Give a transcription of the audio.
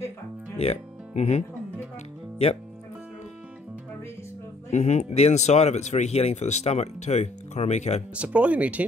Pepper. Yeah. Mm-hmm. Yep. Mm-hmm. The inside of it's very healing for the stomach too, Koromiko. Surprisingly tender.